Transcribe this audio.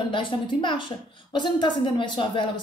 Está muito em baixa. Você não está acendendo mais sua vela,